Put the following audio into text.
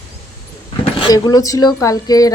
এগুলো ছিল কালকে।